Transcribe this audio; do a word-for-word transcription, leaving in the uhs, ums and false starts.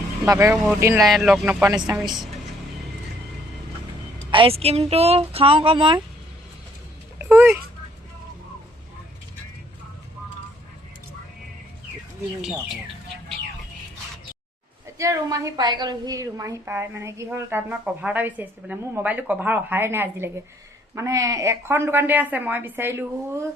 বাপেকক বহুত দিন লাই লগ নোপোৱা নিচিনা হৈছে। আইচক্ৰীমটো খাওঁ আকৌ মই। উই। এতিয়া ৰুম আহি পাই গ'লোহি। ৰুম আহি পাই মানে কি হ'ল, তাত মই কভাৰ এটা বিচাৰিছিলোঁ, মানে মোৰ মোবাইলটো কভাৰ অহাই নাই আজিলৈকে। মানে এখন দোকানতে আছে, মই বিচাৰিলোঁ।